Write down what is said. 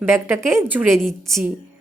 ব্যাগটাকে জুড়ে দিচ্ছি।